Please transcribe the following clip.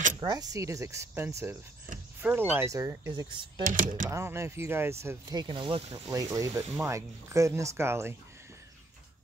Grass seed is expensive. Fertilizer is expensive. I don't know if you guys have taken a look lately, but my goodness golly.